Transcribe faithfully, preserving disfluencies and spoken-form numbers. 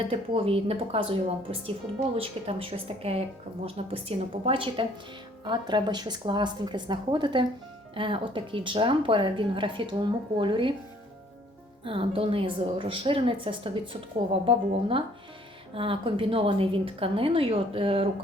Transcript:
Типові, не показую вам прості футболочки, там щось таке, як можна постійно побачити, а треба щось класненьке знаходити. От такий джемпер, він в графітовому кольорі, донизу розширений, це сто відсотків бавовна, комбінований він тканиною, рука.